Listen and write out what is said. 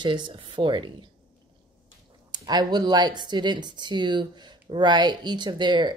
Is 40. I would like students to write each of their